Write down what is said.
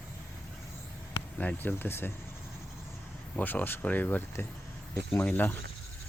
Light জ্বলতেছে, বসবাস করে এই বাড়িতে এক মহিলা।